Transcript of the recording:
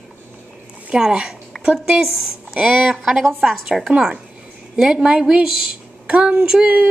Gotta put this and gotta go faster. Come on. Let my wish come true.